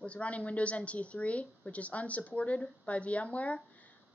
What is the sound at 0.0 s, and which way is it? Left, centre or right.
A woman's voice, left.